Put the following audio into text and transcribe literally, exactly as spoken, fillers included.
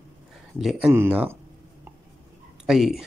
لأن أي.